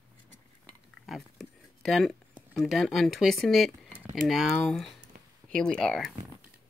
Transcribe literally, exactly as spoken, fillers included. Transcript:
I've done, I'm done untwisting it, and now here we are.